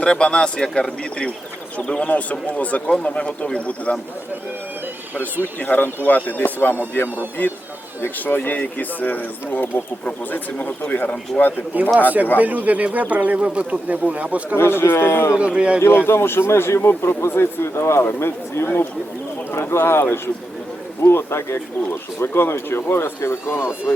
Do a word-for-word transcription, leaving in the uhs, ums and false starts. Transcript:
Треба нас, як арбітрів, щоб воно все було законно, ми готові бути там е, присутні, гарантувати десь вам об'єм робіт. Якщо є якісь е, з другого боку пропозиції, ми готові гарантувати, І вас, якби допомагати вам. люди не вибрали, ви б тут не були. Або сказали Ми ж, б, що люди добрі, я йду. Діло в тому, що ми ж йому пропозицію давали, ми йому предлагали, щоб було так, як було, щоб виконуючий обов'язки виконував свої.